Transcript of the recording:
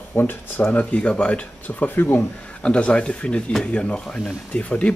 Rund 200 GB zur Verfügung. An der Seite findet ihr hier noch einen DVD.